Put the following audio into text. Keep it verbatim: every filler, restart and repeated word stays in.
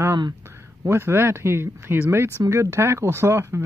Um, with that, he, he's made some good tackles off of